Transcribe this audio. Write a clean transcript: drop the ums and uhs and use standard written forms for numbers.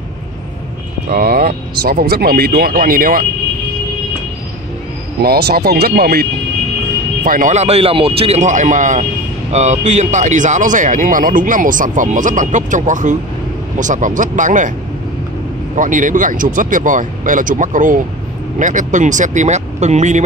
Đó, xóa phông rất mờ mịt đúng không ạ? Các bạn nhìn thấy không ạ? Nó xóa phông rất mờ mịt. Phải nói là đây là một chiếc điện thoại mà tuy hiện tại thì giá nó rẻ nhưng mà nó đúng là một sản phẩm mà rất đẳng cấp trong quá khứ. Một sản phẩm rất đáng nể. Các bạn nhìn thấy bức ảnh chụp rất tuyệt vời. Đây là chụp macro, nét từng cm, từng mm.